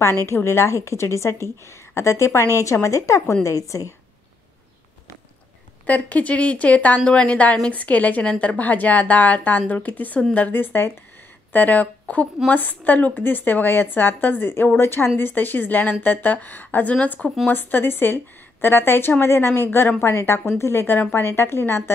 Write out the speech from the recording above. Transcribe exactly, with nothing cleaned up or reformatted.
पाणी ठेवलेलं आहे खिचडीसाठी. आता ते पाणी याच्यामध्ये टाकून द्यायचं आहे. तर खिचडीचे तांदूळ आणि डाळ मिक्स केल्याच्या नंतर भाज्या, डाळ, तांदूळ किती सुंदर दिसत आहेत. तर खूप मस्त लुक दिसते बघा याचं. आताच एवढं छान दिसतं, शिजल्यानंतर तर अजूनच खूप मस्त दिसेल. तर आता याच्यामध्ये ना मी गरम पाणी टाकून दिले. गरम पाणी टाकली ना तर.